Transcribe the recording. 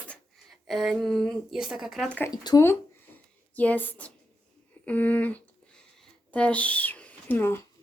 Jest taka kratka i tu jest też, no.